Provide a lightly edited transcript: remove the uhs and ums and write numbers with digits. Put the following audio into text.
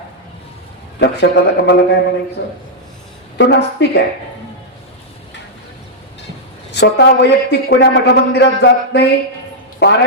लक्षात आलं का मला काय म्हणायचं? तो नास्तिक आहे. स्वतः वैयक्तिक कोण्या मठमंदिरात जात नाही. पारायण.